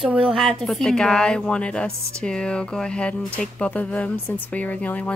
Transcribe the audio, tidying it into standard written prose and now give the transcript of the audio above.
So we'll have to But the guy wanted us to go ahead and take both of them since we were the only ones.